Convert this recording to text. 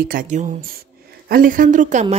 Jones, Alejandro Camacho.